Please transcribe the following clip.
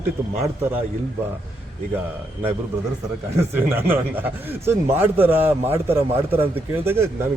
ಇತ್ತು, ಮಾಡ್ತಾರಾ ಇಲ್ವಾ? ಈಗ ನಾವಿಬ್ರು ಬ್ರದರ್ಸ್ ಥರ ಕಾಣಿಸ್ತೀವಿ, ನಾನು ಅಣ್ಣ. ಸೊ ಮಾಡ್ತಾರಾ ಮಾಡ್ತಾರಾ ಮಾಡ್ತಾರಾ ಅಂತ ಕೇಳಿದಾಗ ನನಗೆ.